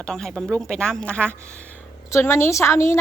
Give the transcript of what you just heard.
ต้องให้บำรุงไปน้ำนะคะ ส่วนวันนี้เช้านี้